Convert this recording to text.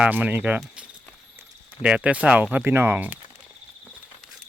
มันนี้ก็ แดดแต่เช้าครับพี่น้อง